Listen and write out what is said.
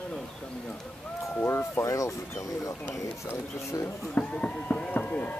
Quarterfinals are coming up. Eh? Is that what you said?